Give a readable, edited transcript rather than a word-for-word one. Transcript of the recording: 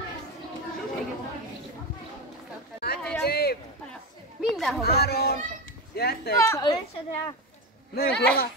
Mindenhova. Három, gyertek! Megyünk lová.